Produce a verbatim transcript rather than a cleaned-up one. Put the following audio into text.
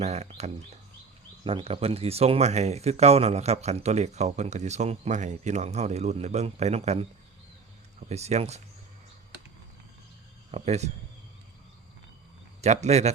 หน้าคัน นั่นก็เพิ่นสิส่งมาให้คือเก่านั่นล่ะครับคันตัวเลขเขาเพิ่นก็สิส่งมาให้พี่น้องเฮาได้ลุ้นได้เบิ่งไปนำกัน เอาไปเสี่ยง เอาไป จัดเลยนะ